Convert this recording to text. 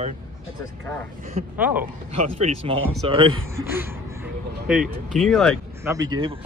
That's his cock. Oh. Oh, it's pretty small. I'm sorry. Hey, can you like not be gay, but